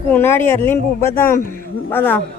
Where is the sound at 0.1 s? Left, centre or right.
Centre.